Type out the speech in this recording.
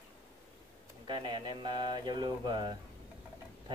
Cây này anh em giao lưu và.